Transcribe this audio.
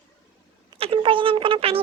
এখন পর্যন্ত আমি কোনো পানি।